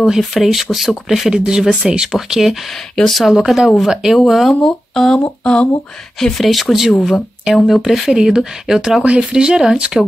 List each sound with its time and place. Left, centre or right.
0.2 s speech: centre
1.3 s speech: centre
2.1 s speech: centre
3.0 s speech: centre
3.3 s speech: centre
4.6 s speech: centre
5.4 s speech: left
6.1 s speech: centre
8.1 s speech: centre
8.6 s speech: centre
9.0 s speech: right
9.4 s speech: centre